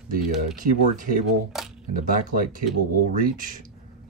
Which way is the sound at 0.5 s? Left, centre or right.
Right.